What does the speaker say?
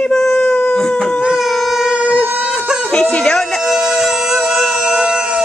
In case you don't know.